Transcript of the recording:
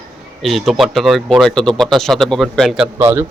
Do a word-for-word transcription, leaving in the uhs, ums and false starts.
এই যে দোপাট্টাটা অনেক বড় একটা দোপাট্টার সাথে পাবেন প্যান্ট কাট প্লাজো।